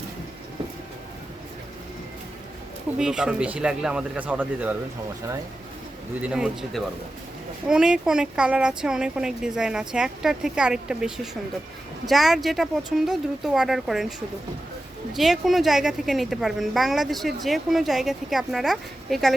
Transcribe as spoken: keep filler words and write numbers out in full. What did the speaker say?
খুবই সুন্দর। এগুলো কারো বেশি লাগলে আমাদের কাছে অর্ডার দিতে পারবেন, সমস্যা নাই, দুই দিনের মধ্যে দিতে পারবো। অনেক অনেক কালার আছে, অনেক অনেক ডিজাইন আছে, একটার থেকে আরেকটা বেশি সুন্দর। যার যেটা পছন্দ দ্রুত অর্ডার করেন শুধু। যে কোনো জায়গা থেকে নিতে পারবেন, বাংলাদেশের যে কোনো জায়গা থেকে আপনারা এই।